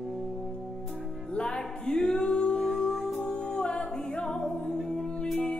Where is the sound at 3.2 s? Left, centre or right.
Left.